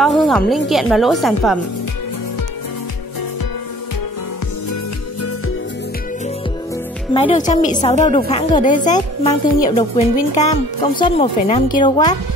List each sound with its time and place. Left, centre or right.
0.0 s speech: centre
7.2 s speech: centre